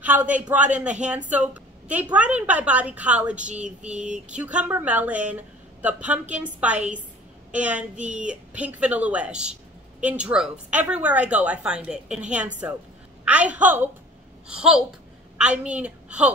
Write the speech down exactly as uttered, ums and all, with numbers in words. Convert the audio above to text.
How they brought in the hand soap. They brought in by Bodycology the cucumber melon, the pumpkin spice, and the pink vanilla wish in droves. Everywhere I go, I find it in hand soap. I hope, hope, I mean hope,